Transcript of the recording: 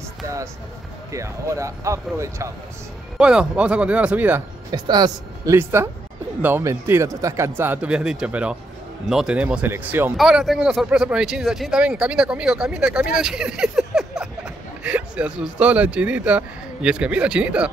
Que ahora aprovechamos. Bueno, vamos a continuar la subida. ¿Estás lista? No, mentira, tú estás cansada, tú me has dicho, pero no tenemos elección. Ahora tengo una sorpresa para mi chinita. Chinita, ven, camina conmigo, camina, camina, chinita. Se asustó la chinita. Y es que mira, chinita.